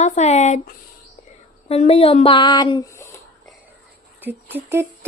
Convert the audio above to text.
แฝด มันไม่ยอมบาน